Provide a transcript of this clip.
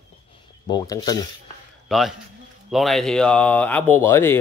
Bô trắng tinh. Rồi, lô này thì áo bô bởi thì.